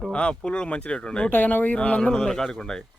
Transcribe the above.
పూలు మంచి రేటు ఉన్నాయి. 180, 200 ఉన్నాయి. కాడికి ఉన్నాయి.